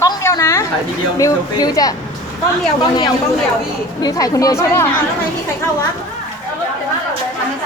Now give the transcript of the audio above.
กล้องเดียวนะ บิวบิวจะ กล้องเดียวกล้องเดียวกล้องเดียว บิวถ่ายคนเดียวใช่ป่ะ ทำไมมีใครเข้าวะ?